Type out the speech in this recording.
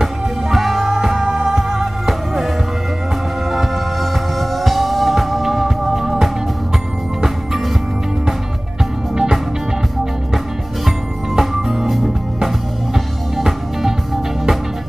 We can rock forever.